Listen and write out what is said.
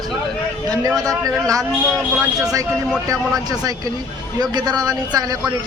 धन्यवाद. आपल्याकडे लहान मुलांच्या सायकली, मोठ्या मुलांच्या सायकली योग्य दरात आणि चांगल्या क्वालिटी.